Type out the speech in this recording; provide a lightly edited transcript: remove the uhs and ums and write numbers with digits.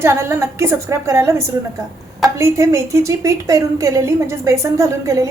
चॅनलला नक्की सबस्क्राईब करायला विसरू नका. आपली इथे मेथीची पीठ पेरून केलेली, म्हणजेच बेसन घालून केलेली.